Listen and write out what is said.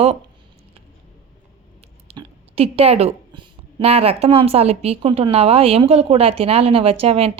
తిట్టాడు. నా రక్తమాంసాలు పీక్కుంటున్నావా? ఎముకలు కూడా తినాలని వచ్చావేంట?